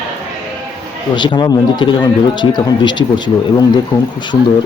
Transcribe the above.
চুরাশিখাম্বা মন্দির থেকে যখন বেরোচ্ছি তখন বৃষ্টি পড়ছিল এবং দেখুন খুব সুন্দর।